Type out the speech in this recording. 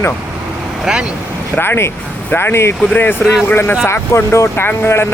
ರಾಣಿ. ರಾಣಿ, ರಾಣಿ ಕುದುರೆ ಹೆಸರು. ಇವುಗಳನ್ನು ಸಾಕೊಂಡು ಟಾಂಗ್ಗಳನ್ನು.